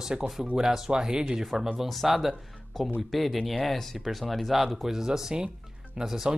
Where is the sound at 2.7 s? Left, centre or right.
Centre.